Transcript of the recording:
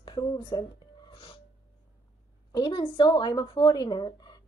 Proofs. And even so, I'm a foreigner.